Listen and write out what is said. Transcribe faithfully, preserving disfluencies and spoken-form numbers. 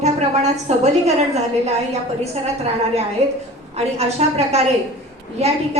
प्रमाणात सबलीकरण झालेलं आहे, या परिसरात राहणारे आहेत आणि अशा प्रकारे या ठिकाणी.